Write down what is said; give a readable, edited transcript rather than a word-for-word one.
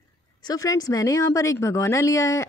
So friends, मैंने यहाँ पर एक भगोना लिया है।